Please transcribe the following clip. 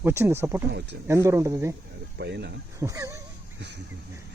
వచ్చింది సపోర్ట్? వచ్చింది. ఎంత దూరం ఉంటుంది ఇది? అది పైన.